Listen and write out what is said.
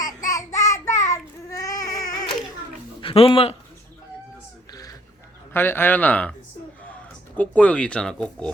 엄마. 하연아. 꼬꼬 여기 있잖아, 꼬꼬.